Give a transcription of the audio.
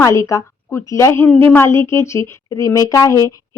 मालिका कुठल्या हिंदी मालिकेची रिमेक आहे?